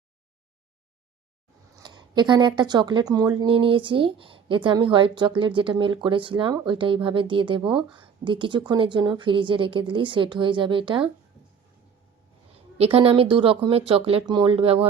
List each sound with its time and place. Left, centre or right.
1.8 s speech: centre
12.7 s speech: right